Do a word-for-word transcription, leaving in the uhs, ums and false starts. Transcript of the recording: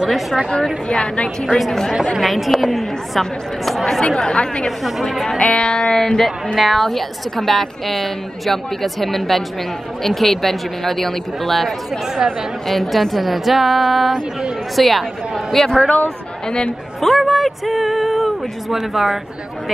Oldest record? Yeah, nineteen ninety-seven. nineteen something. I think I think it's something like that. And now he has to come back and jump because him and Benjamin and Cade Benjamin are the only people left. Six, seven. And dun dun dun dun. So yeah, we have hurdles and then four by two, which is one of our